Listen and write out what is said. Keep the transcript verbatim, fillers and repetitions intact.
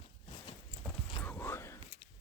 Фух.